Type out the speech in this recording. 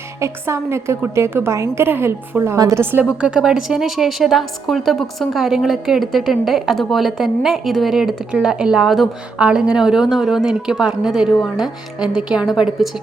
എക്സാമിനൊക്കെ കുട്ടികൾക്ക് ഭയങ്കര ഹെൽപ്ഫുൾ ആവും. മദ്രസിലെ ബുക്കൊക്കെ പഠിച്ചതിന് ശേഷം ഇതാ സ്കൂളത്തെ ബുക്സും കാര്യങ്ങളൊക്കെ എടുത്തിട്ടുണ്ട്. അതുപോലെ തന്നെ ഇതുവരെ എടുത്തിട്ടുള്ള എല്ലാതും ആളിങ്ങനെ ഓരോന്നോരോന്ന് എനിക്ക് പറഞ്ഞു തരുവാണ്, എന്തൊക്കെയാണ് പഠിപ്പിച്ചിട്ടുള്ളത്.